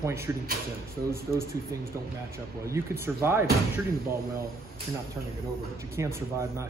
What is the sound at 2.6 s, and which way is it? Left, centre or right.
Speech, centre.